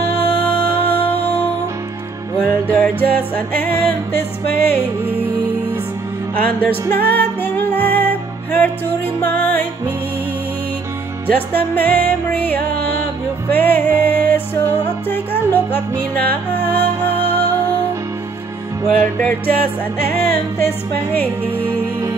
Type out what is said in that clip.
Well, there's just an empty space, and there's nothing left here to remind me, just the memory of your face. So take a look at me now. Well, there's just an empty space.